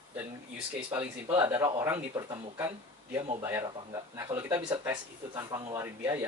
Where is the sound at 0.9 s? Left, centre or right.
Centre.